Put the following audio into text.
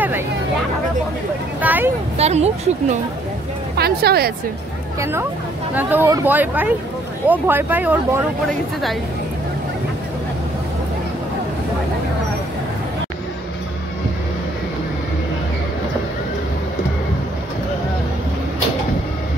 নাই, তাই তার মুখ শুকনো পানসা হয়ে আছে। কেন না তো ওর ভয় পাই, ও ভয় পাই, ওর বড় পড়ে গেছে তাই।